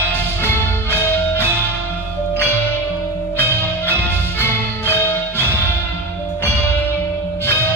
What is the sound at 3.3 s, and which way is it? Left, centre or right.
Music, left.